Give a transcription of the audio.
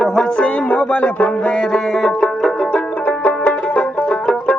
হয়েছে mobile phone বেড়ে।